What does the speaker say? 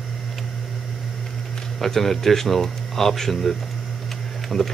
That's an additional option that, and the